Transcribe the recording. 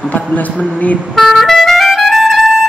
14 menit.